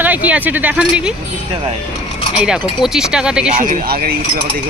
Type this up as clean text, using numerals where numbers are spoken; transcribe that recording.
টাকায় কি আছে একটু দেখান দেখি। 25 টাকায়। এই দেখো, 25 টাকা থেকে শুরু। আগের ইউটিউবে দেখে।